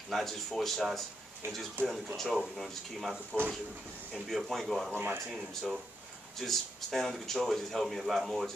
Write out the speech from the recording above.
Not just force shots, and just play under control, you know, just keep my composure and be a point guard and run my team. So just staying under control has just helped me a lot more.